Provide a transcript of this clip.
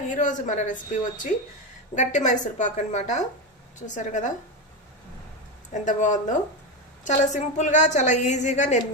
ఈరోజు మన రెసిపీ వచ్చి గట్టి మైసూర్ పాక్ అనమాట. చూసారు కదా ఎంత బాగుందో. చాలా సింపుల్గా చాలా ఈజీగా నేను